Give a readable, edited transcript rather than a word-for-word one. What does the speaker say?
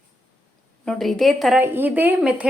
ನೋಡ್ರಿ, ಇದೇ ಥರ ಇದೇ ಮೆಥಡ್.